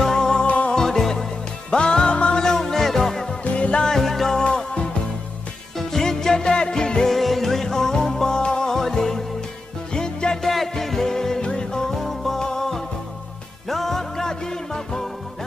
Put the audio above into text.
တော့တဲ့ဘာမှမလုံးနဲ့တော့တေလိုက်တော့ရင်ကျက်တဲ့ဒီလေလွင်အောင်ပေါ်လေရင်ကျက်တဲ့ဒီလေလွင်အောင်ပေါ်လောကကြီးမှာခုံ။